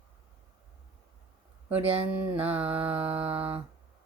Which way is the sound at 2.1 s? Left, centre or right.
Centre.